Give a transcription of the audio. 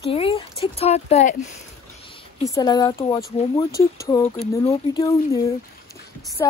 Scary TikTok, but he said I have to watch one more TikTok and then I'll be down there. So.